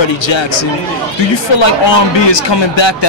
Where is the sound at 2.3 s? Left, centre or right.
Left.